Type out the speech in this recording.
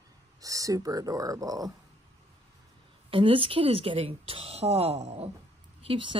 Super adorable. And this kid is getting tall. Keeps